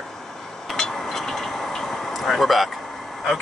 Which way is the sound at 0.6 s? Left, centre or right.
Centre.